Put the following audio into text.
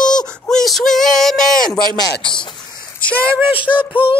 We swim in. Right, Max? Cherish the pool.